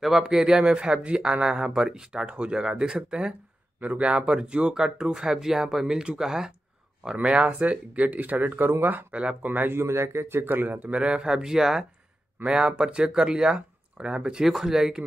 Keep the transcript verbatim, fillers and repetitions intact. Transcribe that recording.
तब आपके एरिया में फाइव जी आना यहाँ पर स्टार्ट हो जाएगा। देख सकते हैं मेरे को यहाँ पर जियो का true five G यहाँ पर मिल चुका है और मैं यहाँ से गेट स्टार्टेड करूँगा। पहले आपको मैं जियो में जाके चेक कर लेना। तो मेरे में फाइव जी आया है, मैं यहाँ पर चेक कर लिया और यहाँ पे चेक हो जाएगी कि।